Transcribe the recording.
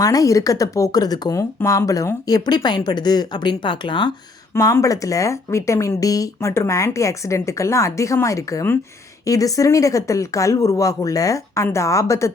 மன இறுக்கத்தை போக்குறதுக்கும் மாம்பழம் எப்படி பயன்படுது அப்படின்னு பார்க்கலாம். மாம்பழத்தில் விட்டமின் டி மற்றும் ஆன்டி ஆக்சிடென்ட்டுக்கள்லாம் அதிகமாக இருக்குது. இது சிறுநீரகத்தில் கல் உருவாகுள்ள அந்த ஆபத்தை.